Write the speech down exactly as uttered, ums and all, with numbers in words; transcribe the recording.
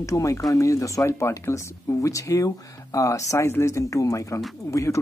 Two micron means the soil particles which have uh, size less than two micron. We have to